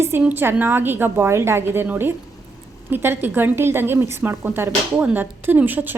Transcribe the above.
Sim ಚೆನ್ನಾಗಿ ಈಗ boiled ಆಗಿದೆ ನೋಡಿ. ಈ ಥರ ಗಂಟಿಲ್ದಂಗೆ ಮಿಕ್ಸ್ ಮಾಡ್ಕೊತಾ ಇರಬೇಕು. ಒಂದು 10 ನಿಮಿಷ.